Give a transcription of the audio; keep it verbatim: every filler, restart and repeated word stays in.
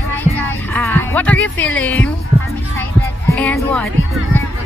Hi guys. Uh, what are you feeling? I'm excited. And what?